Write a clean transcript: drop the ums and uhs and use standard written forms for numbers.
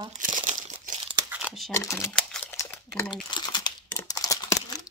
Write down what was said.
So, syempre, ganyan.